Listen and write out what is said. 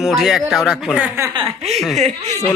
মুঠি একটাও রাখবো না।